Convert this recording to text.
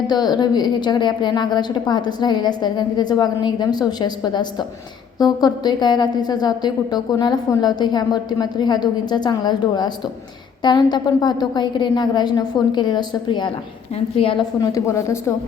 तो रवी ह्याच्याकडे, आपल्या नागराजकडे पाहतच राहिलेले असतात, कारण की त्याचं वागणं एकदम संशयास्पद असतं. तो करतोय काय, रात्रीचा जातोय कुठं, कोणाला फोन लावतोय, ह्यावरती मात्र ह्या दोघींचा चांगलाच डोळा असतो. त्यानंतर आपण पाहतो का इकडे नागराजनं फोन केलेला असतो प्रियाला आणि प्रियाला फोनवरती बोलत असतो.